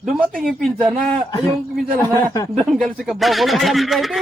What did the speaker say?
Dumating yung pinsan na, yung pinsan na doon galing sa kabaw. Wala alam driver.